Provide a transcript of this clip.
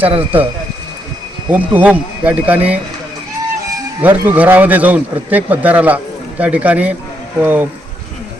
प्रचारार्थ home to home या ठिकाणी घर टू घरामध्ये जाऊन प्रत्येक मतदाराला त्या ठिकाणी.